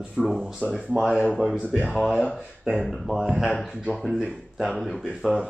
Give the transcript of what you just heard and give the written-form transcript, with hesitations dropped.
The floor. So if my elbow is a bit higher, then my hand can drop down a little bit further.